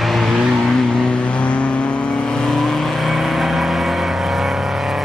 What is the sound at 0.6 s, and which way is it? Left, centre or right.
Vehicle, left.